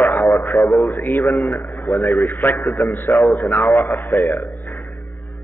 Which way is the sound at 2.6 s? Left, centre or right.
Centre.